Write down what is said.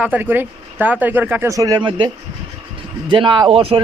তাড়াতাড়ি করে, তাড়াতাড়ি করে কাটেন শরীরের মধ্যে, যেন ওর শরীর।